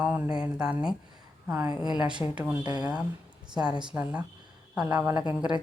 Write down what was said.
ఉండే దాన్ని ఇలా షీట్ ఉంటుంది కదా శారీస్లల్లో, అలా వాళ్ళకి ఎంకరేజ్.